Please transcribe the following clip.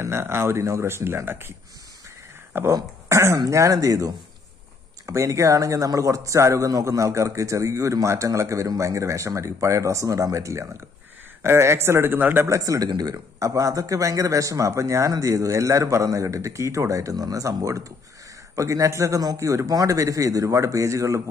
തന്നെ ആ ഒരു ഇനോഗ്രേഷൻ ഇല്ലാണ്ടാക്കി. അപ്പം ഞാനെന്ത് ചെയ്തു, അപ്പോൾ എനിക്കാണെങ്കിൽ നമ്മൾ കുറച്ച് ആരോഗ്യം നോക്കുന്ന ആൾക്കാർക്ക് ചെറിയൊരു മാറ്റങ്ങളൊക്കെ വരും, ഭയങ്കര വിഷമമായിരിക്കും, പഴയ ഡ്രസ്സൊന്നും ഇടാൻ പറ്റില്ല എന്നൊക്കെ. എക്സൽ എടുക്കുന്ന ആൾ ഡബിൾ എക്സൽ എടുക്കേണ്ടി വരും. അപ്പോൾ അതൊക്കെ ഭയങ്കര വിഷമമാണ്. അപ്പം ഞാനെന്ത് ചെയ്തു, എല്ലാവരും പറയുന്നത് കേട്ടിട്ട് കീറ്റോ ഡയറ്റ് എന്ന് പറഞ്ഞ സംഭവം എടുത്തു. അപ്പോൾ നെറ്റിലൊക്കെ നോക്കി ഒരുപാട് വെരിഫൈ ചെയ്തു, ഒരുപാട് പേജുകളിൽ.